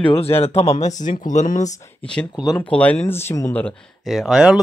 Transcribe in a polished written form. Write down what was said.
Yani tamamen sizin kullanımınız için, kullanım kolaylığınız için bunları ayarladım.